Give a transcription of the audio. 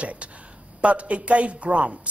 But it gave grants.